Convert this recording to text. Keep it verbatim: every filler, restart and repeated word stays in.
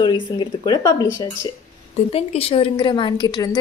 ஸ்டோரிஸுங்கிறது கூட பப்ளிஷ் ஆச்சு. பிபின் கிஷோருங்கிற மேன் கிட்ட இருந்து.